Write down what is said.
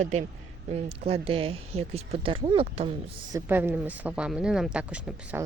Кладе якийсь подарунок там з певними словами. Ну, нам також написали.